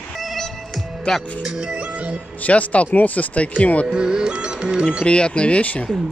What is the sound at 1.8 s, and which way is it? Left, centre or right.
Music, right.